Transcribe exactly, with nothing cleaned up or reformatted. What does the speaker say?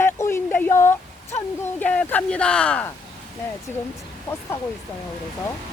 의인되어 천국에 갑니다. 네, 지금 버스 타고 있어요. 그래서.